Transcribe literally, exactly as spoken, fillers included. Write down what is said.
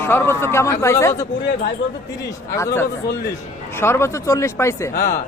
সর্বোচ্চ কেমন পাইছে? কুড়ি, ভাই বলছে তিরিশ, আচ্ছা, আচ্ছা। চল্লিশ। সর্বোচ্চ চল্লিশ পাইছে। হ্যাঁ।